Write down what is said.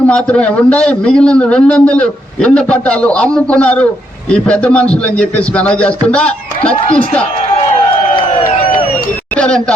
మాత్రమే ఉన్నాయి. మిగిలిన 200 ఇళ్ల పట్టాలు అమ్ముకున్నారు ఈ పెద్ద మనుషులు అని చెప్పేసి మనవి చేస్తుండా. కక్కిస్తా.